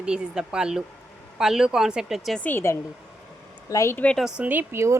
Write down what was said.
This is the pallu. Pallu concept వచ్చేసి ఇదండి. Light weight వస్తుంది, ప్యూర్.